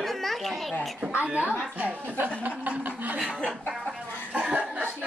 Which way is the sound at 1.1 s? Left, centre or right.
Right.